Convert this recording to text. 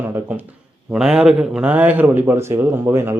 நடக்கும். விநாயகர் வழிபாடு செய்வது ரொம்பவே நல்லது.